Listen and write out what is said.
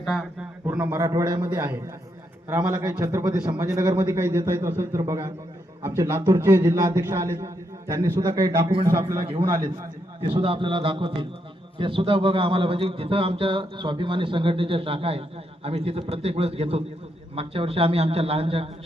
पूर्ण मराठवाड्यामध्ये आहे. तर आम्हाला काही छत्रपती संभाजीनगरमध्ये काही देता येत असेल तर बघा. आमचे लातूरचे जिल्हा अध्यक्ष आले, त्यांनी सुद्धा काही डॉक्युमेंट्स आपल्याला घेऊन आलेत, ते सुद्धा आपल्याला दाखवतील, ते सुद्धा बघा. आम्हाला म्हणजे जिथं आमच्या स्वाभिमानी संघटनेच्या शाखा आहे, आम्ही तिथं प्रत्येक वेळेस घेतो. मागच्या वर्षी आम्ही आमच्या लहानच्या.